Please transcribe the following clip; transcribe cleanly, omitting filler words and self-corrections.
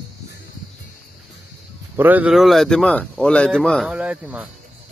Πρόεδρε, όλα έτοιμα; Όλα έτοιμα; Όλα έτοιμα.